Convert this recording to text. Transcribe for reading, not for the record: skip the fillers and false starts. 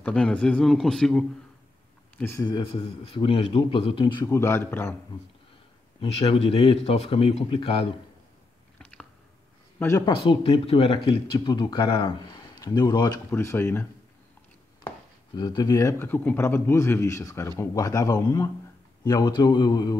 Tá vendo? Às vezes eu não consigo. Essas figurinhas duplas eu tenho dificuldade pra. Não enxergo direito e tal, fica meio complicado. Mas já passou o tempo que eu era aquele tipo do cara neurótico por isso aí, né? Teve época que eu comprava duas revistas, cara. Eu guardava uma e a outra eu